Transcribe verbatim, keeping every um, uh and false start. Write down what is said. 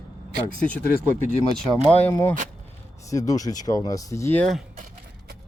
Так, всі чотири склопідіймача маємо. Сідушечка у нас є.